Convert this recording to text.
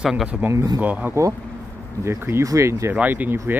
가서 먹는 거 하고 이제 그 이후에 이제 riding 이후에.